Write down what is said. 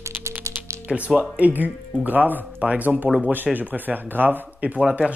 Qu'elle soit aiguë ou grave. Par exemple, pour le brochet, je préfère grave et pour la perche,